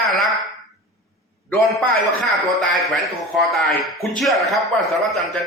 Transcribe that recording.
ารัก โดนป้ายว่าฆ่าตัวตายแขวนคอตาย คุณเชื่อหรือครับว่าสารวัตรจัน